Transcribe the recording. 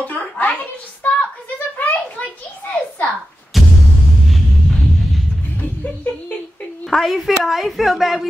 Why can't you just stop? Because it's a prank, like Jesus. How you feel? How you feel, baby?